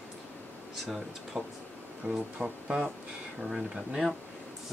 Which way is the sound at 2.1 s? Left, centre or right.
Centre.